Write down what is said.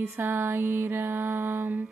Sairam.